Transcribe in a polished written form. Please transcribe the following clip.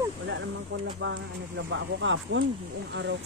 Wala naman ko laba, naglaba ako kapon, buong araw.